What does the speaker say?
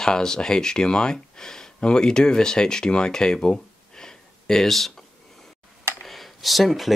Has a HDMI, and what you do with this HDMI cable is simply